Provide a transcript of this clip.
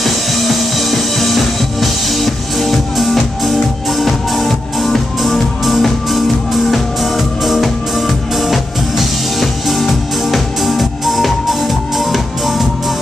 (no speech)